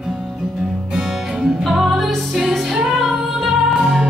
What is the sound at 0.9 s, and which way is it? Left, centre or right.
Music, centre.